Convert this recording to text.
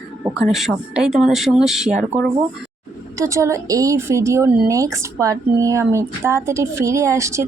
ওখানে সবটাই তোমাদের সঙ্গে শেয়ার করব। তো চলো, এই video next part নিয়ে আমি তাড়াতাড়ি ফিরে আসছি।